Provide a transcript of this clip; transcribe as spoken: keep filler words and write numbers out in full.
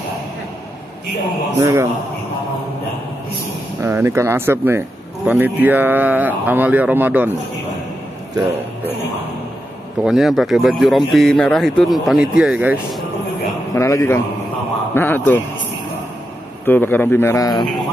Ini Kang. Nah, ini Kang Asep nih, panitia Amalia Ramadan. Cek. Pokoknya yang pakai baju rompi merah itu panitia ya guys. Mana lagi Kang? Nah tuh, tuh pakai rompi merah.